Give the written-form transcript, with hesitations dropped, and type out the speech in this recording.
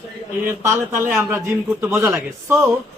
এর তালে তালে আমরা জিম করতে মজা লাগে। সো